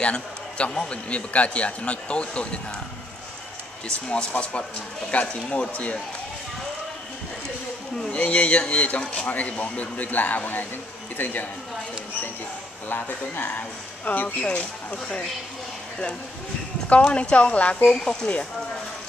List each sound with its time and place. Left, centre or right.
0.0 s a man's voice: left
3.8 s speech: centre
8.1 s speech: left
12.9 s speech: left
16.9 s speech: left